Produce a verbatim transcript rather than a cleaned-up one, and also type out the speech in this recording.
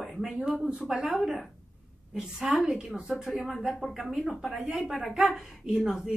Me ayuda con su palabra. Él sabe que nosotros íbamos a andar por caminos para allá y para acá y nos dice.